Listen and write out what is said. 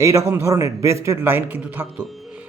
এই রকম ধরনের ব্রেস্টেড লাইন কিন্তু থাকতো।